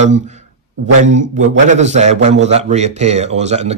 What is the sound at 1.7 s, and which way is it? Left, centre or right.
Speech, centre.